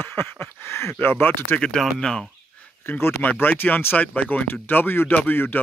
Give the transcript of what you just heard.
They're about to take it down now. You can go to my Brighteon site by going to www.